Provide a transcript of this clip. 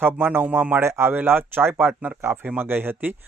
હબમાં નવમા માળે આવેલા ચાય પાર્ટનર કાફેમાં ગઈ હતી.